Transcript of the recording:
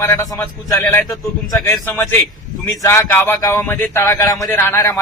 मराठा समाज खुश झालेला आहे, तर तो तुमचा गैरसमज आहे. तुम्ही जा गावागावामध्ये, तळागाळामध्ये राहणाऱ्या.